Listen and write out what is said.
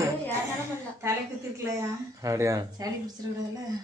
தலைக்கு திருக்கலையா? அப்படியா? சளி பிடிச்சிடக்கூடாதுல்ல.